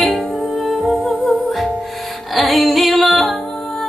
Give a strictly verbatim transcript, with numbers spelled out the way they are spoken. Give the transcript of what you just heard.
You. I need more.